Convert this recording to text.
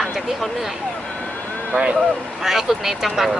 ลังจากที่เขาเหนื่อย ไม่ เราฝึกในจังหวัด